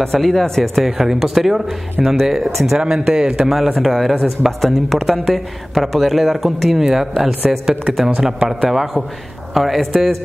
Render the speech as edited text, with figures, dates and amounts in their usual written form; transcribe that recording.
La salida hacia este jardín posterior, en donde sinceramente el tema de las enredaderas es bastante importante para poderle dar continuidad al césped que tenemos en la parte de abajo. Ahora, este es